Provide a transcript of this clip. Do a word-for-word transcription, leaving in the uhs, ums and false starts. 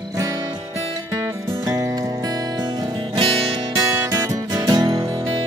(no speech)